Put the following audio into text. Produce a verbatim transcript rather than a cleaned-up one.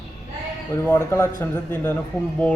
ഒരുപാട് കളക്ഷൻസ് എത്തിയിട്ടുണ്ട്. തന്നെ ഫുൾ ബോൾ.